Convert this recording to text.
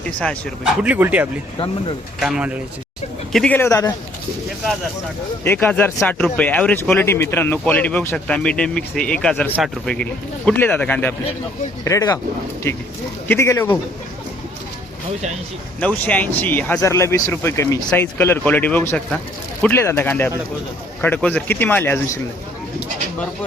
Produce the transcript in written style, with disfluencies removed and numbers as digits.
ते 600 रुपये. कुठली गुलटी आपली? कानमंडळ. कानमांडळीची. किती गेले हो दादा? 1060 रुपये. ॲव्हरेज क्वालिटी मित्रांनो, क्वालिटी बघू शकता, मीडियम मिक्स आहे. 1060 रुपये गेले. कुठले दादा कांदे आपले? रेडगाव. ठीक आहे. किती गेले हो भाऊ? 980. 980, हजारला 20 रुपये कमी. Size, colour, quality बघू शकता. कुठले दादा कांदे आपले? खडकोजर. किती माल आहे अजून शिल्लक? भरपूर.